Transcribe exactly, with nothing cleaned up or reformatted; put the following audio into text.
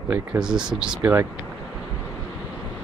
Because this would just be like.